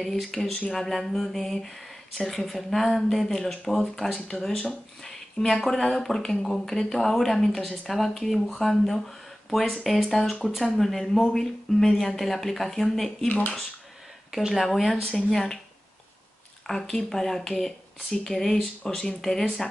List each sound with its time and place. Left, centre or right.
0.0 s speech: centre
13.3 s speech: left
14.3 s speech: centre
16.6 s speech: centre